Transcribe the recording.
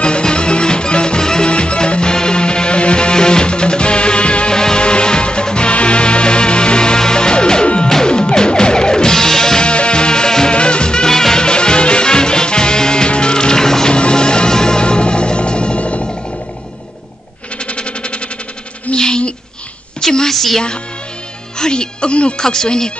မြိုင်ကျမဆီကဟောဒီအုံနို့ခောက်ဆွဲနဲ့။